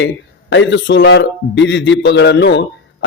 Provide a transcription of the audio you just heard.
ಐದು ಸೋಲಾರ್ ಬೀದಿ ದೀಪಗಳನ್ನು.